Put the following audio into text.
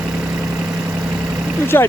Включай.